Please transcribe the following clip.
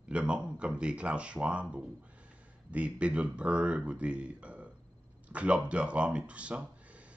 Le monde, comme des Klaus Schwab ou des Bilderberg ou des clubs de Rome et tout ça.